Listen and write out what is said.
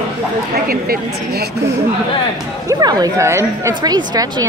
I can fit into you. You probably could. It's pretty stretchy.